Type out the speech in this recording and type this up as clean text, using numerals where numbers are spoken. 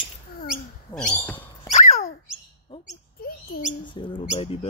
Oh. Oh. See a little baby bird.